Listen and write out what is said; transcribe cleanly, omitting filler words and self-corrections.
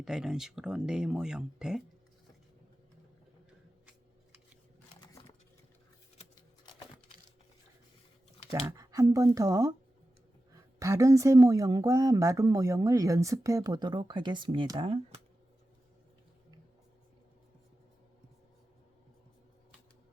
이런 식으로 네모 형태. 자, 한 번 더 바른 세모형과 마른 모형을 연습해 보도록 하겠습니다.